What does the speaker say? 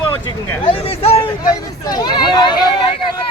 வச்சுக்கோங்க. கைது செய், கைது செய்.